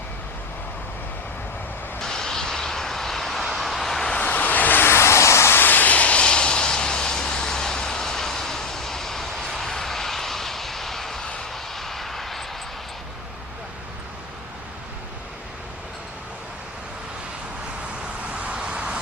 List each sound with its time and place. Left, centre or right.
2.0 s vehicle: centre
4.2 s vehicle: left
4.8 s vehicle: left
5.5 s vehicle: left; by 12.5 s centre
18.3 s vehicle: right